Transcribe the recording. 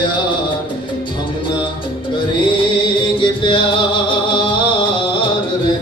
हम ना करेंगे प्यार।